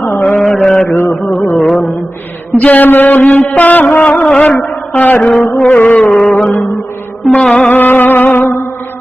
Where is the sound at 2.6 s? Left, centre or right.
Left.